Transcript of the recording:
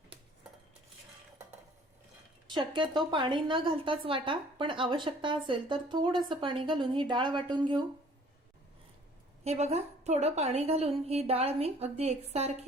शक्यतो पाणी न घालताच वाटा, पण आवश्यकता असेल तर थोडंसं पाणी घालून ही डाळ वाटून घेऊ. हे बघा, थोडं पाणी घालून ही डाळ मी अगदी एकसारखी.